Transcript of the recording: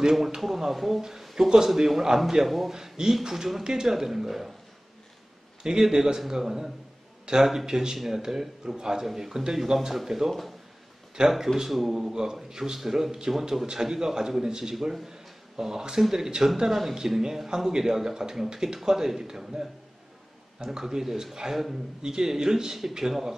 내용을 토론하고 교과서 내용을 암기하고 이 구조는 깨져야 되는 거예요. 이게 내가 생각하는 대학이 변신해야 될 그런 과정이에요. 근데 유감스럽게도 대학 교수들은 기본적으로 자기가 가지고 있는 지식을 학생들에게 전달하는 기능에 한국의 대학 같은 경우 특히 특화되어 있기 때문에 나는 거기에 대해서 과연 이게 이런 식의 변화가